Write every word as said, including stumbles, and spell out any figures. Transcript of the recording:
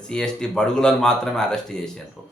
SC ST బడుగులను మాత్రమే arrest చేసిండ్రు.